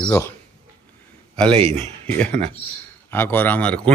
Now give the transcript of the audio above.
જો હલે નહીં ને. આ કોર અમારે.